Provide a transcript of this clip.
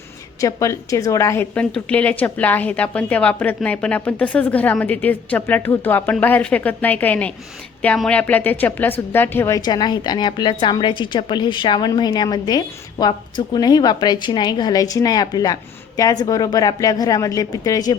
चप्पलचे जोड आहेत, पण तुटलेल्या चपला आहेत, आपण त्या वापरत नाही, पण आपण तसंच घरामध्ये ते चपला ठेवतो, आपण बाहेर फेकत नाही, काही नाही. त्यामुळे आपल्या त्या चपलासुद्धा ठेवायच्या नाहीत. आणि आपल्या चामड्याची चप्पल हे श्रावण महिन्यामध्ये चुकूनही वापरायची नाही, घालायची नाही आपल्याला. त्याचबरोबर आपल्या घरामधले पितळेचे.